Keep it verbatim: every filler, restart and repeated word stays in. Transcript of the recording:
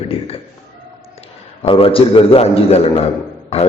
கட்டியிருக்கார். அவர் வச்சிருக்கிறது அஞ்சு தலை நாகம்.